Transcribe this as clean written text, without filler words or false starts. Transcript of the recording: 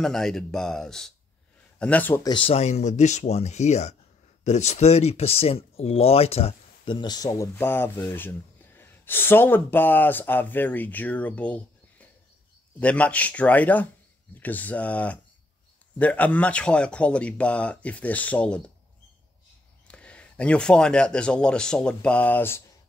Laminated bars. And that's what they're saying with this one here, that it's 30% lighter than the solid bar version. Solid bars are very durable. They're much straighter because they're a much higher quality bar if they're solid. And you'll find out there's a lot of solid bars.